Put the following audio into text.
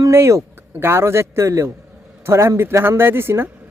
নেই হোক গারো যাইতে হইলেও তোরা আমি ভিতরে হান্দায় দিছি না।